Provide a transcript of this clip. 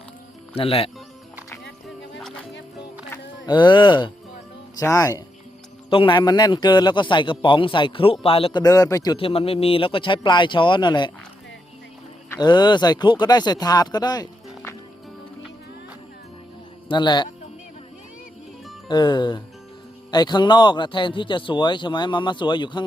นั่นแหละ งัดขึ้น งับงับงับลงไปเลย เออ ใช่ ตรงไหนมันแน่นเกินแล้วก็ใส่กระป๋องใส่ครุไป แล้วก็เดินไปจุดที่มันไม่มี แล้วก็ใช้ปลายช้อนนั่นแหละ เออ ใส่ครุก็ได้ ใส่ถาดก็ได้ นั่นแหละ เออ ไอ้ข้างนอกนะแทนที่จะสวยใช่ไหม มันมาสวยอยู่ข้าง